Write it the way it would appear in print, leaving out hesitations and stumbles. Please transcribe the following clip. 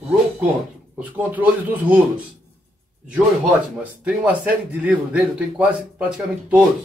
Rule Control, os controles dos rulos. Joe Rothman, tem uma série de livros dele, eu tenho quase praticamente todos.